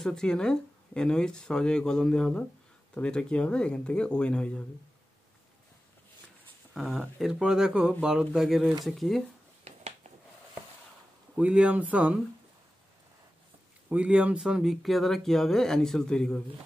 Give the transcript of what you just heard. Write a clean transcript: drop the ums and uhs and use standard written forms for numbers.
SO3 NOH সহজে গলন দেওয়া হলো, তাহলে এটা কি হবে, এখান থেকে ON হয়ে যাবে। এরপরে দেখো 12 দাগে রয়েছে কি, উইলিয়ামসন বিক্রিয়া দ্বারা কী হবে, অ্যানিসল তৈরি করবে।